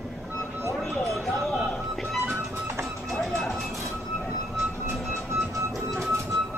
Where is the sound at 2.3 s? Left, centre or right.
Right.